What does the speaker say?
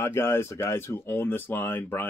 Guys, the guys who own this line, Brian.